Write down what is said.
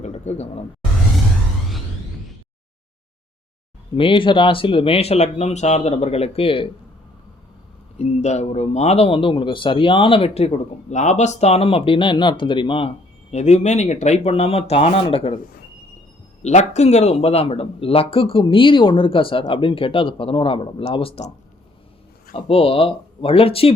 இருக்கு, கவனம். மேஷ ராசியில் மேஷ லக்னம் சார்ந்த நபர்களுக்கு இந்த ஒரு மாதம் வந்து உங்களுக்கு சரியான வெற்றி கொடுக்கும். லாபஸ்தானம் அப்படின்னா என்ன அர்த்தம் தெரியுமா? எதுவுமே நீங்கள் ட்ரை பண்ணாமல் தானாக நடக்கிறது. லக்குங்கிறது 9ஆம் இடம். லக்குக்கு மீறி ஒன்று இருக்கா சார் அப்படின்னு கேட்டால் அது 11ஆம் இடம், லாபஸ்தானம். அப்போது வளர்ச்சி.